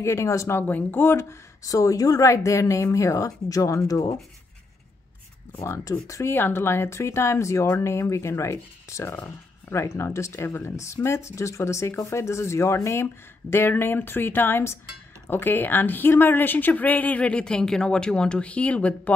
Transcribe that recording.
Or it's not going good. So you'll write their name here, John Doe. 1, 2, 3, underline it 3 times. Your name, we can write right now just Evelyn Smith, just for the sake of it. This is your name, their name 3 times. Okay, and heal my relationship. Really, really think, you know, what you want to heal with.